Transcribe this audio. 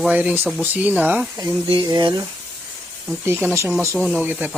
Wiring sa busina, MDL. Muntikan na siyang masunog. Ito.